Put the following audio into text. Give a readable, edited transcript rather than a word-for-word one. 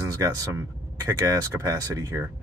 It's got some kick-ass capacity here.